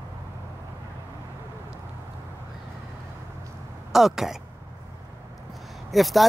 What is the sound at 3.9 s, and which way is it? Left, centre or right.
Speech, centre.